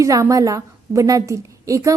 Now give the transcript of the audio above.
रामाला वनातील एका.